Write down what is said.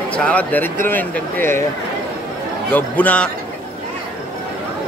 చాలా దరిద్రం ఏంటంటే గబ్బున.